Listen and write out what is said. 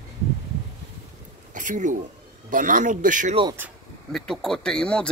אפילו בננות בשלות, מתוקות, טעימות.